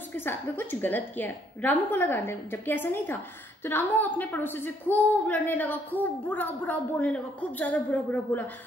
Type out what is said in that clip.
उसके साथ में कुछ गलत किया है। रामू को लगा, जबकि ऐसा नहीं था। तो रामू अपने पड़ोसी से खूब लड़ने लगा, खूब बुरा बुरा बोलने लगा, खूब ज्यादा बुरा बुरा बोला।